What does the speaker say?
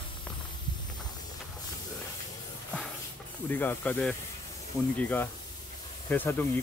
우리가 아까 온기가 대사동.